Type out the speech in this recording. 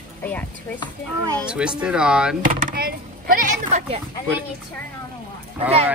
Oh yeah, twist it on. Twist it on. And put it in the bucket. And then you turn on the water. All right.